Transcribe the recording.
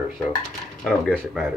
So I don't guess it matters.